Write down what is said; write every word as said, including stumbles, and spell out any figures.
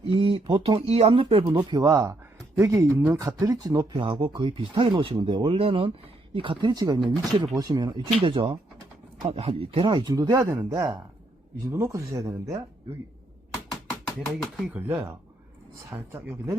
이 보통 이 압력 밸브 높이와 여기 있는 카트리지 높이하고 거의 비슷하게 놓으시면 돼요. 원래는 이 카트리지가 있는 위치를 보시면 이쯤 되죠. 한, 한, 대략 이 정도 돼야 되는데, 이 정도 놓고 쓰셔야 되는데, 여기 대략 이게 턱이 걸려요. 살짝 여기 내려.